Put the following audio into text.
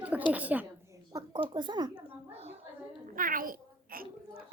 Çok ekşi. Bak koklasana. Ay.